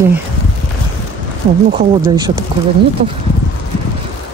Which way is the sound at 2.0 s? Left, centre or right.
Centre.